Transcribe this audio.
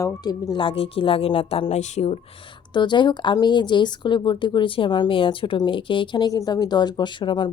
Tiffin লাগে কি লাগে না তার নাই শিওর। তো যাই হোক, আমি যে স্কুলে ভর্তি করেছি আমার মেয়ে, ছোটো মেয়েকে, এখানে কিন্তু আমি 10 বছর আমার।